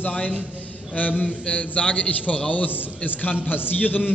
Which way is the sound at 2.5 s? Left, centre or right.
Left.